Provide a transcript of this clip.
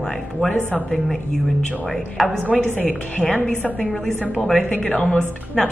Life? What is something that you enjoy? I was going to say it can be something really simple, but I think it almost, not